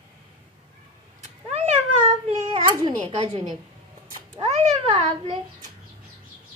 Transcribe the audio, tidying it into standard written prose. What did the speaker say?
अरे बापले, अजून एक, अजून एक. अरे बापले.